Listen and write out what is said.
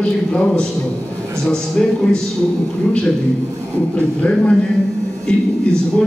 Blagoslov za sve koji su uključeni u pripremanje i u izvođenje.